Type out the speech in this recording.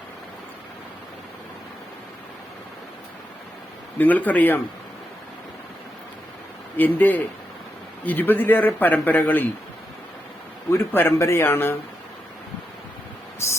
നിങ്ങൾക്കറിയാം, എന്റെ 20-ലേറെ പരമ്പരകളിൽ ഒരു പരമ്പരയാണ്.